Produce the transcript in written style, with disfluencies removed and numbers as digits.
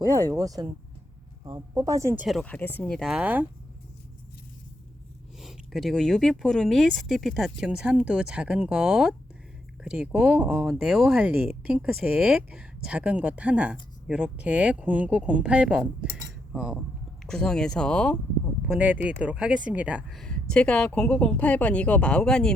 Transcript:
이것은 뽑아진 채로 가겠습니다. 그리고 유비포르미 스티피타튬 3두 작은 것, 그리고 네오할리 핑크색 작은 것 하나, 이렇게 0908번 구성해서 보내드리도록 하겠습니다. 제가 0908번 이거 마우가니.